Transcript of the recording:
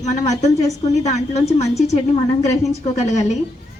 మనం అర్థం చేసుకుని దాంట్లోంచి మంచి చెడుని మనం గ్రహించుకోగలగాలి.